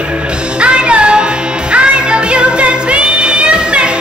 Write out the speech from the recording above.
I know you've got dreams.